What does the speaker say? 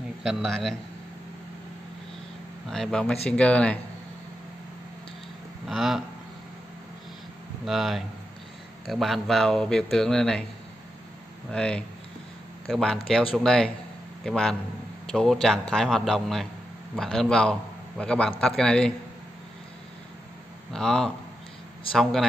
Cần lại đây. Đấy, vào Messenger này. Đó. Rồi các bạn vào biểu tượng này này. Đây, các bạn kéo xuống đây, các bạn chỗ trạng thái hoạt động này, bạn ấn vào và các bạn tắt cái này đi. Đó, xong cái này.